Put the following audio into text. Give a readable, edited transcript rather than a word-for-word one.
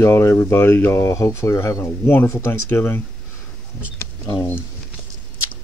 Y'all to everybody. Y'all hopefully are having a wonderful Thanksgiving.